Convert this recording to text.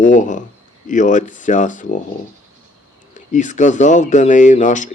Бога і Отця свого. І сказав до неї наш.